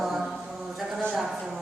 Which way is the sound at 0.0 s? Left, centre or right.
Centre.